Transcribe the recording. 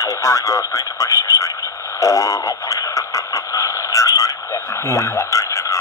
Your very last database you saved. Or hopefully you saved one before you updated.